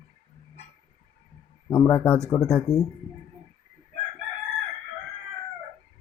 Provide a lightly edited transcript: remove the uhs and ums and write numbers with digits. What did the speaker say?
আমরা কাজ করে থাকি।